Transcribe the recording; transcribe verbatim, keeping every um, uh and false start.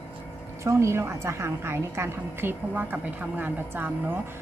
ช่วงนี้เราอาจจะห่างหายในการทำคลิปเพราะว่ากลับไปทำงานประจำเนาะ